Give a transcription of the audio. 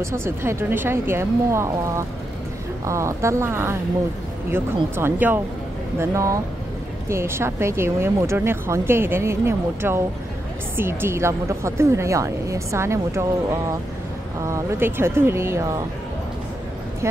Sau sự thay đổi này sẽ thì mua ta là một yếu không chọn nhau nữa nó thì sát bây giờ một chỗ này khó cái để này một chỗ CD là một chỗ khó tư này nhỏ xa này một chỗ lúc tết chờ tư đi.